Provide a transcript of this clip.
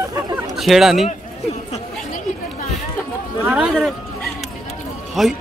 छेड़ा नहीं।